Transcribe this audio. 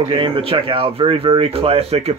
Game to check out. Very, very classic.